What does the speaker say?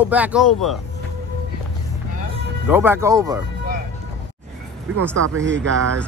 Go back over. Go back over. We're gonna stop in here, guys.